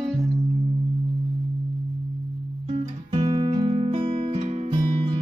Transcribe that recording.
(no speech)